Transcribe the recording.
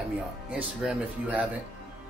Me on Instagram if you haven't.